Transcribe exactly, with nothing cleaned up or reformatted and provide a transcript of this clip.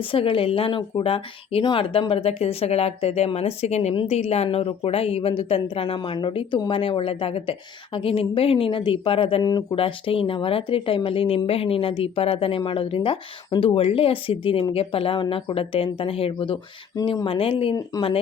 ಕೆಲಸಗಳೆಲ್ಲನೂ ಕೂಡ ಏನೋ ಅರ್ಧಂಬರ್ಧ ಕೆಲಸಗಳಾಗ್ತಾಯಿದೆ, ಮನಸ್ಸಿಗೆ ನೆಮ್ಮದಿ ಇಲ್ಲ ಅನ್ನೋರು ಕೂಡ ಈ ಒಂದು ತಂತ್ರನ ಮಾಡಿ ನೋಡಿ, ತುಂಬಾ ಒಳ್ಳೆಯದಾಗುತ್ತೆ. ಹಾಗೆ ನಿಂಬೆಹಣ್ಣಿನ ದೀಪಾರಾಧನೆಯೂ ಕೂಡ ಅಷ್ಟೇ. ಈ ನವರಾತ್ರಿ ಟೈಮಲ್ಲಿ ನಿಂಬೆಹಣ್ಣಿನ ದೀಪಾರಾಧನೆ ಮಾಡೋದ್ರಿಂದ ಒಂದು ಒಳ್ಳೆಯ ಸಿದ್ಧಿ ನಿಮಗೆ ಫಲವನ್ನು ಕೊಡುತ್ತೆ ಅಂತಲೇ ಹೇಳ್ಬೋದು. ನೀವು ಮನೆಯಲ್ಲಿ ಮನೆ.